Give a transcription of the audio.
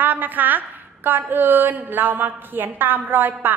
าพนะคะ ก่อนอื่นเรามาเขียนตามรอยปะ